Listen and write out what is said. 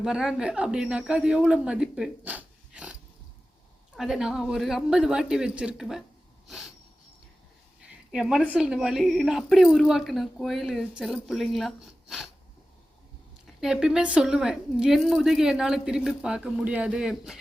வராங்க அப்படின்னாக்கா அது எவ்வளோ மதிப்பு. அதை நான் ஒரு 50 வாட்டி வச்சுருக்குவேன். என் மனசில் இந்த வலி நான் அப்படியே உருவாக்கின கோயில் செல்ல பிள்ளைங்களா. நான் எப்பயுமே சொல்லுவேன், என் முதுகை என்னால் திரும்பி பார்க்க முடியாது.